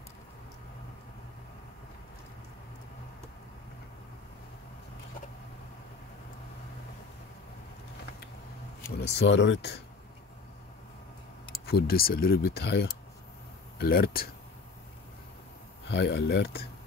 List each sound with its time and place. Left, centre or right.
9.1 s speech: left
11.6 s speech: left
15.9 s speech: left